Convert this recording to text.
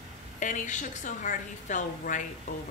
And he shook so hard he fell right over.